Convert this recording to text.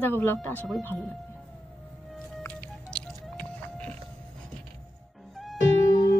দেখো ব্লগটা, আশা করি ভালো লাগবে।